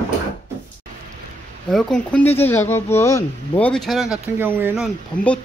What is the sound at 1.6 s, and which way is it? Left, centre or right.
Speech, centre.